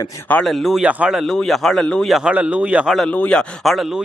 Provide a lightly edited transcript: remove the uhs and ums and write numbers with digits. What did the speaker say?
ஹalleluya, ஹalleluya, ஹalleluya, ஹalleluya, ஹalleluya, ஹalleluya.